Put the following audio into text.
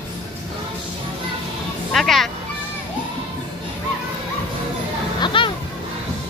Okay. Okay.